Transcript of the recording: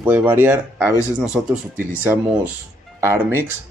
Puede variar. A veces nosotros utilizamos Armex.